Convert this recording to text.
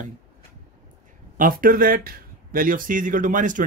After that, value of c is equal to minus 20.